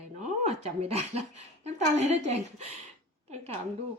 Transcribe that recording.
เนาะจำไม่ได้ละน้ำตาลอะไรนะแจง ต้องถามลูก